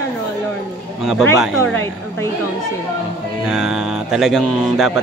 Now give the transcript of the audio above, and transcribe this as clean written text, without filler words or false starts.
Ano, Lorne. Mga babae. Right to right ang Taguig Council. Na talagang dapat.